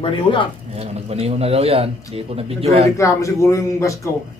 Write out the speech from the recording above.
Baniho yan. Ayan, nagmaniho na daw yan. Hindi ko na videoan. Nagrereklamo siguro yung bus ko.